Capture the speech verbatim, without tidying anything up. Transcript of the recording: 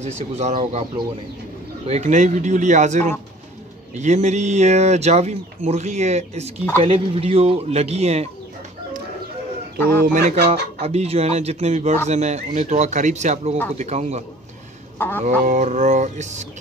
से गुजारा होगा आप लोगों ने। तो एक नई वीडियो लिए हाजिर हूँ। ये मेरी जावी मुर्गी है, इसकी पहले भी वीडियो लगी है, तो मैंने कहा अभी जो है ना जितने भी बर्ड्स हैं मैं उन्हें थोड़ा करीब से आप लोगों को दिखाऊंगा। और इसकी।